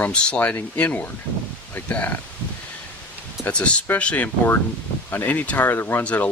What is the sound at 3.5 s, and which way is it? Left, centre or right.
Speech, centre.